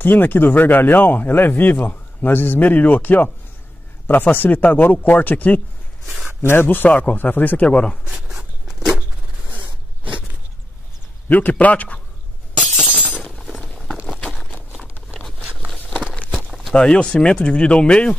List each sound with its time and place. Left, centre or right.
0.0 s speech: left
6.4 s a man's voice: left
7.1 s speech: left
7.6 s speech: left
8.1 s a sound: centre
11.2 s speech: left
13.4 s a sound: centre
14.0 s a sound: centre
16.3 s walk: centre
16.7 s speech: left